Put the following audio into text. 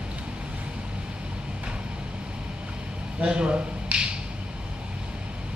Thank you, ma'am.